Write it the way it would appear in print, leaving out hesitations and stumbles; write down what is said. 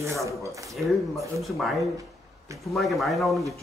해가지고 제일 음식 많이 두툼하게 많이 나오는 게.